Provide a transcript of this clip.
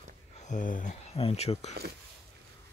Ən çox.